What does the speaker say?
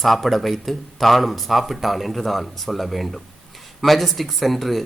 சாப்பிட வைத்து தானும் சாப்பிட்டான் என்றுதான் சொல்ல வேண்டும். மெஜஸ்டிக் சென்று.